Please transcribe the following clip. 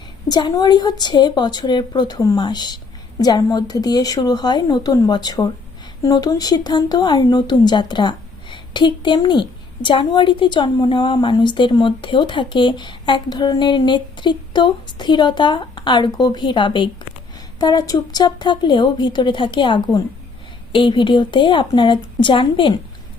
জানুয়ারি হচ্ছে বছরের প্রথম মাস, যার মধ্য দিয়ে শুরু হয় নতুন বছর, নতুন সিদ্ধান্ত আর নতুন যাত্রা। ঠিক তেমনি জানুয়ারিতে জন্ম নেওয়া মানুষদের মধ্যেও থাকে এক ধরনের নেতৃত্ব, স্থিরতা আর গভীর আবেগ। তারা চুপচাপ থাকলেও ভিতরে থাকে আগুন। এই ভিডিওতে আপনারা জানবেন।